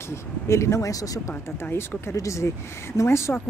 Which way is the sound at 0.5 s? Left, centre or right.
Left.